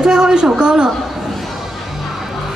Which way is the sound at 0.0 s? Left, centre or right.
Right.